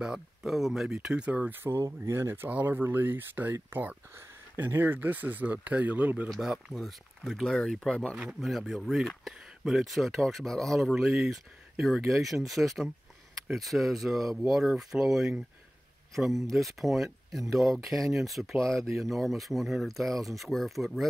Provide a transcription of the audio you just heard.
About, oh, maybe two-thirds full. Again, it's Oliver Lee State Park. And here, this is to tell you a little bit about, well, the glare, you probably may not be able to read it, but it talks about Oliver Lee's irrigation system. It says water flowing from this point in Dog Canyon supplied the enormous 100,000 square foot